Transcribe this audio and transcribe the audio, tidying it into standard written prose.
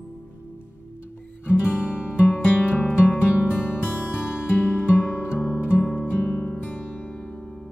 (no speech)